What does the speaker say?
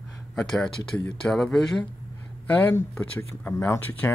Attach it to your television and mount your camera.